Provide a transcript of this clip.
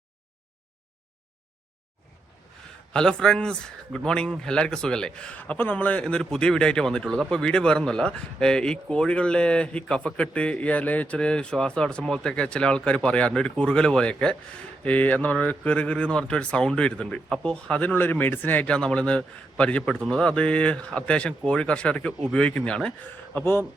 Hello friends, good morning. എല്ലാവർക്കും സുഖമല്ലേ? അപ്പോൾ നമ്മൾ ഇന്നൊരു പുതിയ വീഡിയോ ആയിട്ട് വന്നിട്ടുള്ളത്. അപ്പോൾ വീഡിയോ വേറൊന്നുമല്ല, ഈ കോഴികളിലെ ഈ കഫക്കെട്ട്, ഈ അല്ലെ ചെറിയ ശ്വാസതടസ്സം പോലത്തെയൊക്കെ ചില ആൾക്കാർ പറയാറുണ്ട്, ഒരു കുറുകൽ പോലെയൊക്കെ, ഈ എന്താ പറയുക, കിറുകിറ് എന്ന് പറഞ്ഞിട്ടൊരു സൗണ്ട് വരുന്നുണ്ട്. അപ്പോൾ അതിനുള്ളൊരു മെഡിസിനായിട്ടാണ് നമ്മളിന്ന് പരിചയപ്പെടുത്തുന്നത്. അത് അത്യാവശ്യം കോഴി കർഷകർക്ക് ഉപയോഗിക്കുന്നതാണ്. അപ്പോൾ